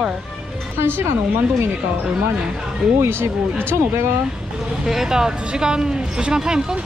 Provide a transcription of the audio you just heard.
1시간 5만 동이니까 얼마냐? 5, 25, 2,500원. 에다 2시간, 2시간 타임.